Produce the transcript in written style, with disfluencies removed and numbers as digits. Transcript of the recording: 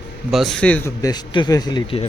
Bus is best facility.